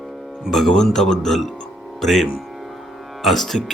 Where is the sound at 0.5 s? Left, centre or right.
Centre.